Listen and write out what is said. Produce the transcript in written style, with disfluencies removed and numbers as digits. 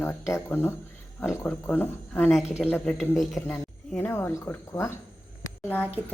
ಹೊಟ್ಟೆ ಹಾಕೊಂಡು ಹೊಲ್ ಕೊಡ್ಕೊಂಡು ಆನೆ ಹಾಕಿಟ್ಟು ಎಲ್ಲ ಬ್ರೆಡ್ ಬೇಕಿರ್ ನಾನು. ഇങ്ങനെ ഓൽ കൊടുക്കുക. ಹಾಕಿ.